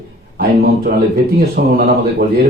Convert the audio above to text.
আইন মন্ত্রণালয় ভেটিং এর সময় ওনারা আমাদের বলে।